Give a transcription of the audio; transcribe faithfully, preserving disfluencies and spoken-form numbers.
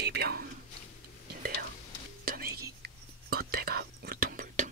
유리병인데요. 저는 이게 겉에가 울퉁불퉁.